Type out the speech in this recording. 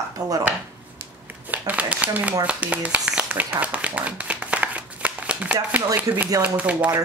Up a little. Okay, show me more, please, for Capricorn. Definitely could be dealing with a water